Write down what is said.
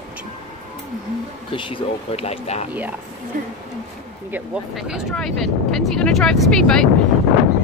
Because she's awkward like that. Yeah. You get waffle. Okay, who's driving? Kenzie going to drive the speedboat?